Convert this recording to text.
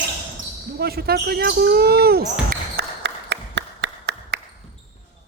누가 슛할 거냐고!